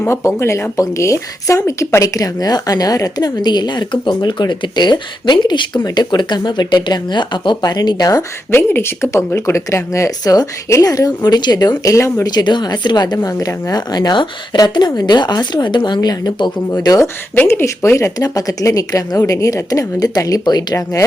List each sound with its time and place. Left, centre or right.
0.0 s speech: left
8.4 s speech: left
12.3 s speech: left
16.0 s speech: left
17.4 s speech: left